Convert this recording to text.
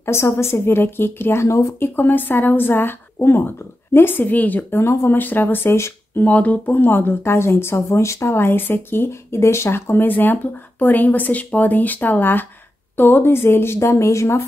É só você vir aqui, criar novo e começar a usar o módulo. Nesse vídeo, eu não vou mostrar vocês módulo por módulo, tá, gente? Só vou instalar esse aqui e deixar como exemplo, porém, vocês podem instalar todos eles da mesma